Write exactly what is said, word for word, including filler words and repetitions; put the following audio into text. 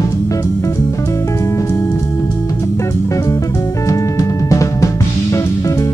(no speech)